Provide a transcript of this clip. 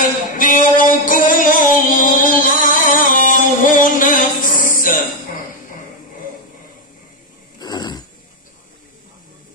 يحذركم الله نفسه.